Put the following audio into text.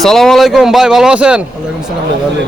সালাম আলাইকুম ভাই, ভালো আছেন? ওয়ালাইকুম সালাম ভাই, ভালো।